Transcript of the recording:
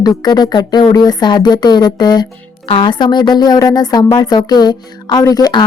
ದುಃಖದ ಕಟ್ಟೆ ಹೊಡೆಯೋ ಸಾಧ್ಯತೆ ಇರುತ್ತೆ. ಆ ಸಮಯದಲ್ಲಿ ಅವರನ್ನ ಸಂಭಾಳಿಸೋಕೆ ಅವರಿಗೆ.